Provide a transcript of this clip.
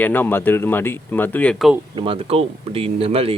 နောက်မှာဒီမှာသူ့ရဲ့ကုတ်ဒီမှာကုတ်ဒီနံပါတ်လေး။